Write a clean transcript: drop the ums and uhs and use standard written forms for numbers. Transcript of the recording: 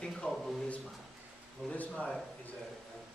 Thing called melisma. Melisma is a